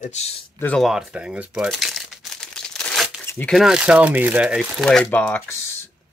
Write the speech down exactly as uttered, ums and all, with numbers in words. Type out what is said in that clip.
It's there's a lot of things, but you cannot tell me that a play box